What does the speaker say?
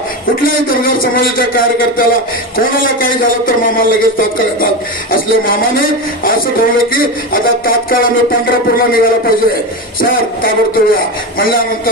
कुठल्याही धनगर समाजाच्या कार्यकर्त्याला कोणाला काही झालं तर मामा लगेच तात्काळ येतात. असले मामाने असं ठरवलं की आता तात्काळ आम्ही पंढरपूरला निघायला पाहिजे, सर ताबडतोब या म्हणल्यानंतर.